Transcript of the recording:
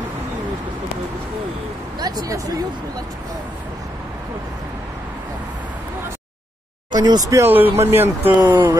Дальше я жую булочку. Не успел момент.